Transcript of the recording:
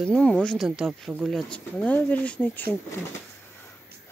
Ну, можно, да, прогуляться по набережной, что-нибудь там.